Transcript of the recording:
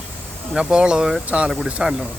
ഞാൻ ഇപ്പോൾ ഉള്ളത് ചാലക്കുടി സ്റ്റാൻഡിലാണ്.